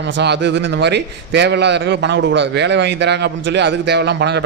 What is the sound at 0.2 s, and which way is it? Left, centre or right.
A man's voice, right.